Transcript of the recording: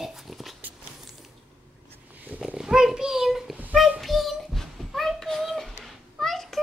Right bean, right bean, right bean, right.